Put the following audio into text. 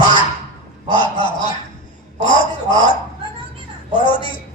भात भात भात भात भात बनवती.